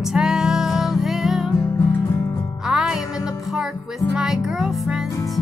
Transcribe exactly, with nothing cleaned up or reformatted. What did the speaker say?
Tell him I am in the park with my girlfriend.